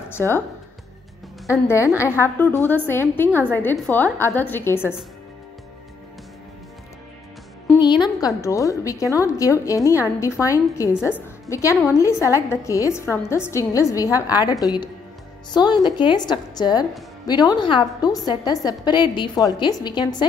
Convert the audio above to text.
Structure, and then I have to do the same thing as I did for other three cases. In EnumControl, we cannot give any undefined cases. We can only select the case from the string list we have added to it. So in the case structure, we don't have to set a separate default case. We can